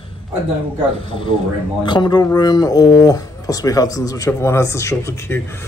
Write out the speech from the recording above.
I know, we'll go to the Commodore room. Commodore room or possibly Hudson's, whichever one has the shorter queue.